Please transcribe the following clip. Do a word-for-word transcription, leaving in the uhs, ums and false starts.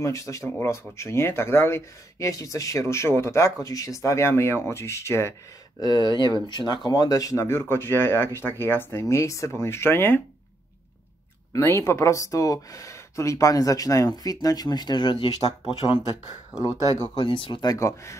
Czy coś tam urosło, czy nie, tak dalej. Jeśli coś się ruszyło, to tak, oczywiście stawiamy ją oczywiście, yy, nie wiem, czy na komodę, czy na biurko, czy jakieś takie jasne miejsce, pomieszczenie. No i po prostu tulipany zaczynają kwitnąć. Myślę, że gdzieś tak początek lutego, koniec lutego.